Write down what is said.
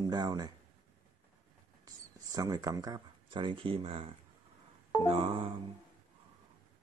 Down này, xong rồi cắm cáp cho đến khi mà nó.